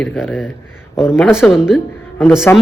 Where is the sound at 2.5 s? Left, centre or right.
Centre.